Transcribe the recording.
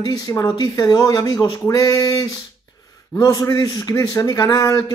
Grandísima noticia de hoy, amigos culés. No os olvidéis suscribirse a mi canal.